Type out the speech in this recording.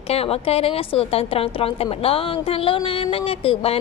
ការរបស់គេហ្នឹងសួរទៅត្រង់ត្រង់តែម្ដងថាលូណាហ្នឹងគឺបាន។